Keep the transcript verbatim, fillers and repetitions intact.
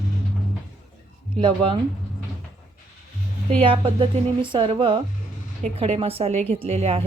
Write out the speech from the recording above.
लवंग. तर या पद्धतीने मी सर्व हे खडे मसाले घेतलेले आहेत.